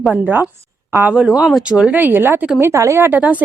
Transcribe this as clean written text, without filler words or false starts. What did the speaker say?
பண்றான். அவளும் அவன் சொல்ற எல்லாத்துக்குமே தலையாட்ட தான்.